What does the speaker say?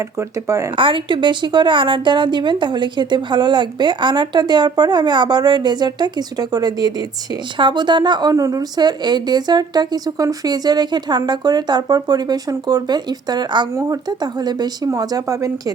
Add করতে পারেন। আর একটু বেশি করে আনারদানা দিবেন, তাহলে খেতে ভালো লাগবে। আনারটা দেওয়ার পরে আমি আবারও এই ডেজার্টটা কিছুটা করে দিয়ে দিচ্ছি। সাবুদানা ও নুডলসের এই ডেজার্টটা কিছুক্ষণ ফ্রিজে রেখে ঠান্ডা করে তারপর পরিবেশন করবেন ইফতারের আগ মুহূর্তে, তাহলে বেশি মজা পাবেন খেতে।